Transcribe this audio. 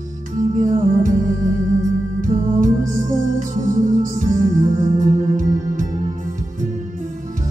이별에도 웃어주세요.